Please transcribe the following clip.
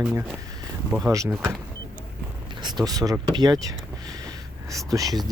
Багажник 145, 160.